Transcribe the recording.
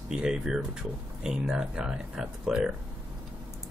behavior, which will aim that guy at the player.